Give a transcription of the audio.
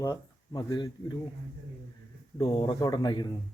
മതിൽ ഒരു ഡോറൊക്കെ അവിടെ ഉണ്ടാക്കിയിരുന്നു.